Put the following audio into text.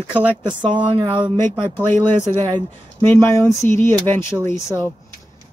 Collect the song and I would make my playlist, and then I made my own CD eventually. So.